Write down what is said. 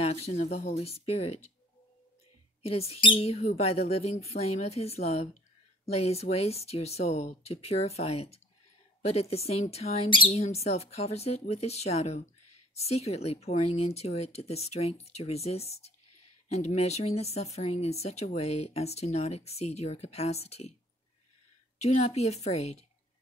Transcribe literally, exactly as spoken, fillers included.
Action of the Holy Spirit. It is He who, by the living flame of His love, lays waste your soul to purify it, but at the same time He Himself covers it with His shadow, secretly pouring into it the strength to resist and measuring the suffering in such a way as to not exceed your capacity. Do not be afraid.